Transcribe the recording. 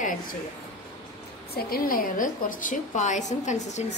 Add ചെയ്യാം. Second layer കുറച്ച് പായസം consistency.